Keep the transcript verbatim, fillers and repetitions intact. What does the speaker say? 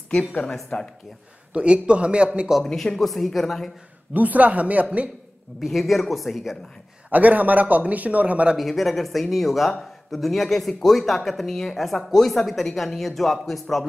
Escape करना start किया। तो एक तो हमें अपने कॉग्निशन को सही करना है, दूसरा हमें अपने बिहेवियर को सही करना है। अगर हमारा कॉग्निशन और हमारा बिहेवियर अगर सही नहीं होगा तो दुनिया की ऐसी कोई ताकत नहीं है, ऐसा कोई सा भी तरीका नहीं है जो आपको इस प्रॉब्लम।